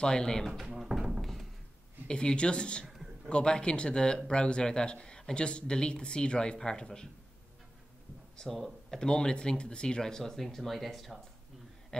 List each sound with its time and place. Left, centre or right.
0.0 s speech: centre
0.7 s a sound: centre
2.0 s speech: centre
8.4 s speech: centre
9.0 s speech: centre
11.9 s a sound: centre